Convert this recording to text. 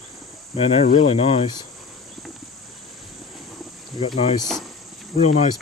Man, they're really nice. They got nice, real nice